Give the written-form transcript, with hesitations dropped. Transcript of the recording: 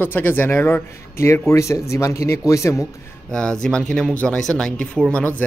চাগে জেনেৰেলৰ ক্লিয়াৰ কৰিছে, যিমানখিনিয়ে কৈছে মোক, যিমানখিনিয়ে মোক জনাইছে, 94 মানত।